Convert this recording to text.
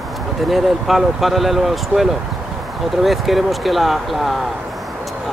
Mantener el palo paralelo al suelo. Otra vez queremos que la